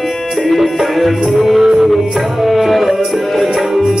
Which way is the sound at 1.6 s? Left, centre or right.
Right.